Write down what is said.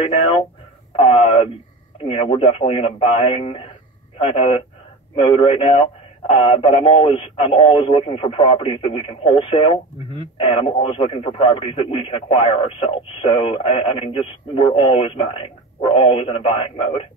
Right now. We're definitely in a buying kind of mode right now. But I'm always looking for properties that we can wholesale, and I'm always looking for properties that we can acquire ourselves. So I mean, just we're always buying. We're always in a buying mode.